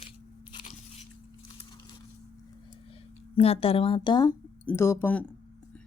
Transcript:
ఇంకా తర్వాత ధూపం.